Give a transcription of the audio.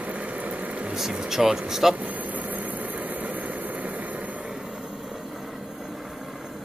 You see the charge will stop.